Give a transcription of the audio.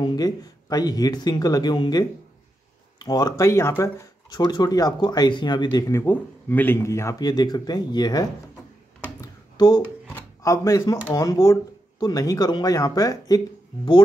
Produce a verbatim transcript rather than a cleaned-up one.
होंगे, कई heat sink लगे होंगे और कई यहाँ पे छोटी छोटी आपको आईसियाँ भी देखने को मिलेंगी। यहाँ पे ये देख सकते हैं ये है। तो अब मैं इसमें ऑन बोर्ड तो नहीं करूँगा, यहाँ पे एक बोर्ड।